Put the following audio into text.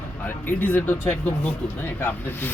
আর এই ডিজাইনটা হচ্ছে একদম নতুন, হ্যাঁ, এটা আপডেট।